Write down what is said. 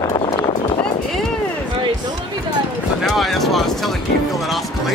That is. All right, don't let me die. So now that's why I was telling you, you feel that oscillation.